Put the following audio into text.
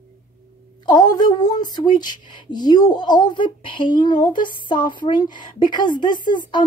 All the wounds which you, all the pain, all the suffering, because this is a